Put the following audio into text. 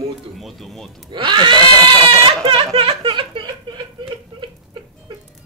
Moto. Moto moto.